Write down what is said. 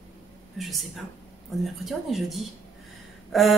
Je sais pas. On est mercredi, on est jeudi.